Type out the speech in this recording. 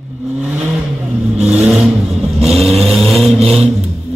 (no speech)